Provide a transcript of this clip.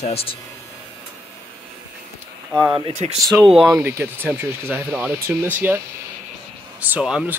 Test. It takes so long to get to temperatures because I haven't auto-tuned this yet. So I'm just